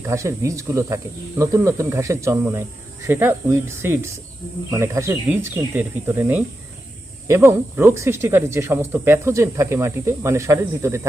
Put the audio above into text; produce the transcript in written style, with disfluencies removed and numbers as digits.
ঘাসের বীজগুলো থাকে, নতুন নতুন ঘাসের জন্ম নেয়, সেটা উইড সিডস মানে ঘাসের বীজ কিন্তু এর ভিতরে নেই। এবং রোগ সৃষ্টিকারী যে সমস্ত প্যাথোজেন থাকে মাটিতে, মানে সারের ভিতরে থাকে।